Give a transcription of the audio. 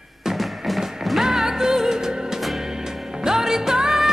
Ma tu non ritornerai.